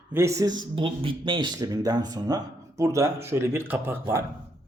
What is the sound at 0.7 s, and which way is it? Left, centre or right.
Speech, right.